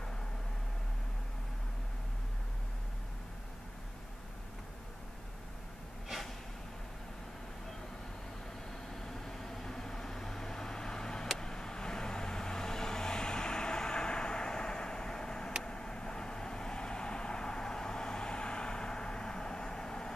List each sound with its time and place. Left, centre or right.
8.9 s vehicle: centre